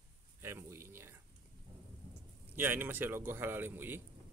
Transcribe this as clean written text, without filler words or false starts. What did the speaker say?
MUI-nya. Ya, ini masih logo halal MUI.